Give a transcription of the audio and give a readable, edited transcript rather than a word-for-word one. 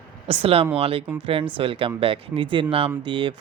আসসালামু আলাইকুম friends, welcome back. নিজের নাম দিয়ে।